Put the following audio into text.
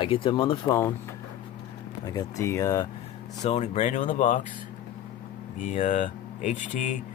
I get them on the phone. I got the Sony brand new in the box, the HT.